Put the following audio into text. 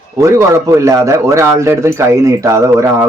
ഒരു കുഴപ്പമില്ലാതെ ഒരാളുടെ അടുത്തും കൈ നീട്ടാതെ ഒരാളെ.